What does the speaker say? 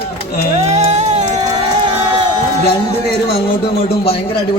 രണ്ടുപേരും അങ്ങോട്ടും ഇങ്ങോട്ടും ഭയങ്കര അടിപൊളി.